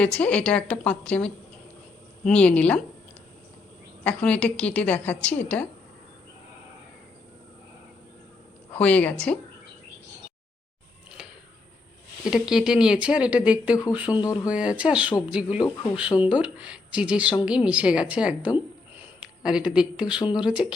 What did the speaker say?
এটা একটা পাত্রে আমি নিয়ে নিলাম। এখন এটা কেটে দেখাচ্ছি, এটা হয়ে গেছে। এটা কেটে নিয়েছি আর এটা দেখতে খুব সুন্দর হয়ে আছে, আর সবজিগুলো খুব সুন্দর চিজের সঙ্গে মিশে গেছে একদম। আর এটা দেখতেও সুন্দর হয়েছে।